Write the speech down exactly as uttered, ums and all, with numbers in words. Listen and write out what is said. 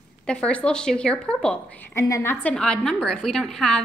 the first little shoe here purple. And then that's an odd number. If we don't have